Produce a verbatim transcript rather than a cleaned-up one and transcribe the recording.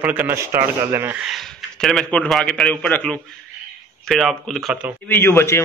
करना स्टार्ट कर देना है। चलो मैं इसको उठा के पहले ऊपर रख लूँ, फिर आपको दिखाता हूँ। ये भी जो बचे।